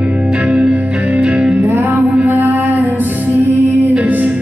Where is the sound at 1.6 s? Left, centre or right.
Right.